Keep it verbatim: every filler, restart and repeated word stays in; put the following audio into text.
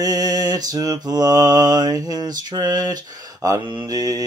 To ply his trade, and.